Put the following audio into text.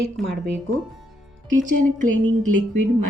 ಮಾಡಬೇಕು. Kitchen cleaning liquid.